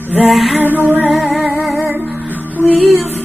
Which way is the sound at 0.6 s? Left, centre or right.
Right.